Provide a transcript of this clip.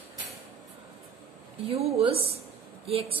U is x.